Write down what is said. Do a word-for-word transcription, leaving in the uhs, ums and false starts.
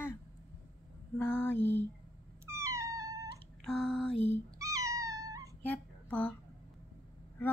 러이, 러이, 예뻐.